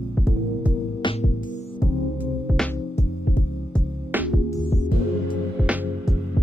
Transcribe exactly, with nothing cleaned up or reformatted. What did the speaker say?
(no speech)